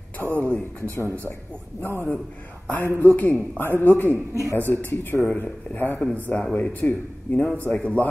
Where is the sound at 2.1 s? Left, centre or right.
Left.